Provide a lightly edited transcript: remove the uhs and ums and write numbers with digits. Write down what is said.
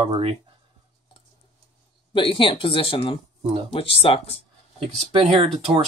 But you can't position them. No. Which sucks. You can spin here at the torso.